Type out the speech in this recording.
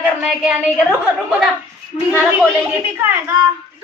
करना है क्या नहीं करना। रुको रुको ना, सारा खोलेंगे। भी खाएगा।